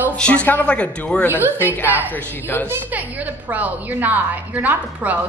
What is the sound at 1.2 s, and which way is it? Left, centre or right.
Speech, right.